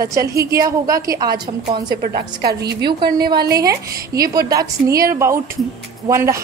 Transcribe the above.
चल ही गया होगा कि आज हम कौन से प्रोडक्ट्स का रिव्यू करने वाले हैं। ये products near about 1.5